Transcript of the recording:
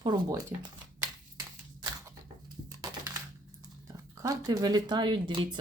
По роботі. Так, карти вилітають, дивіться.